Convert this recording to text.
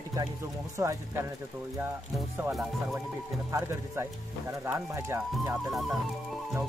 ठिकाणी जो महोत्सव आयोजित करण्यात येतो, या महोत्सवाला सर्वांनी भेट देणं फार गरजेचं आहे, कारण रानभाज्या ह्या आपल्याला आता.